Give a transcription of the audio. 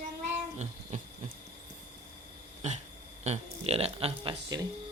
แรง เยอะแล้วอ่ะไปทีนี้